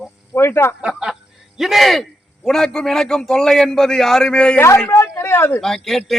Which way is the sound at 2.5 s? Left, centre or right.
Centre.